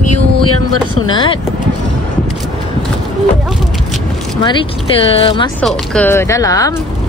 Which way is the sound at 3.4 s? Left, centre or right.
Centre.